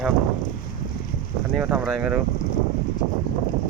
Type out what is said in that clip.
ครับ คันนี้มาทำอะไรไม่รู้